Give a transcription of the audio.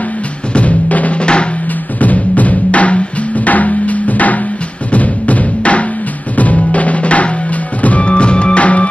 (no speech)